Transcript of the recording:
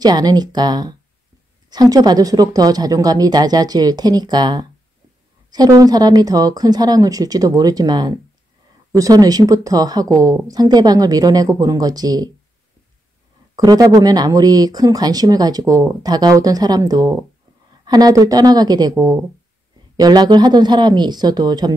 않으니까. 상처받을수록 더 자존감이 낮아질 테니까. 새로운 사람이 더 큰 사랑을 줄지도 모르지만 우선 의심부터 하고 상대방을 밀어내고 보는 거지. 그러다 보면 아무리 큰 관심을 가지고 다가오던 사람도 하나둘 떠나가게 되고 연락을 하던 사람이 있어도